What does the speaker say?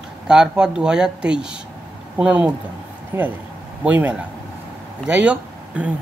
তারপর 2023 পুনর্মুদ্রণ, ঠিক আছে, বইমেলা। যাই হোক।